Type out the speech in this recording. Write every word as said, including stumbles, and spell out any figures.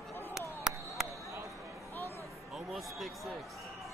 Almost pick six.